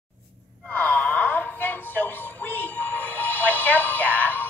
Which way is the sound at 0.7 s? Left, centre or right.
Left.